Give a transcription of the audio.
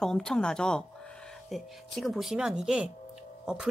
엄청나죠? 네, 지금 보시면 이게